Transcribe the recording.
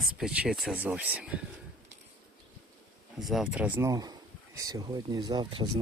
Спечеться зовсім. Завтра знов, сьогодні, завтра знов.